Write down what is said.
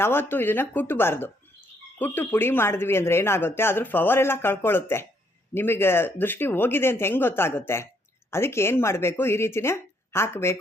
ಯಾವತ್ತೂ ಇದನ್ನು ಕುಟ್ಟಬಾರ್ದು. ಕುಟ್ಟು ಪುಡಿ ಮಾಡಿದ್ವಿ ಅಂದರೆ ಏನಾಗುತ್ತೆ, ಅದ್ರ ಪವರೆಲ್ಲ ಕಳ್ಕೊಳ್ಳುತ್ತೆ. ನಿಮಗೆ ದೃಷ್ಟಿ ಹೋಗಿದೆ ಅಂತ ಹೆಂಗೆ ಗೊತ್ತಾಗುತ್ತೆ? ಅದಕ್ಕೆ ಏನು ಮಾಡಬೇಕು, ಈ ರೀತಿಯೇ ಹಾಕಬೇಕು.